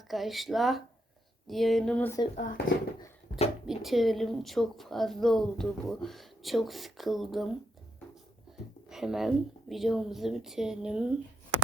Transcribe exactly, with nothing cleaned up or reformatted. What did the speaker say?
Arkadaşlar, yayınımızı artık bitirelim. Çok fazla oldu bu. Çok sıkıldım. Hemen videomuzu bitirelim.